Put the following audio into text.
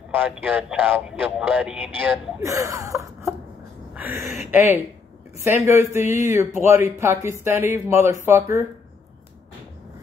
Fuck yourself, you bloody Indian. Hey, same goes to you, you bloody Pakistani motherfucker.